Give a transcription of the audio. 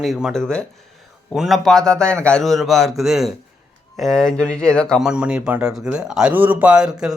பண்ணிருக்க மாட்டேங்குது. உன்னை பார்த்தா தான் எனக்கு அருவருப்பாக இருக்குது சொல்லிட்டு ஏதோ கமெண்ட் பண்ணியிருப்பான்ட்டு இருக்குது. அருவருப்பாக இருக்கிறது.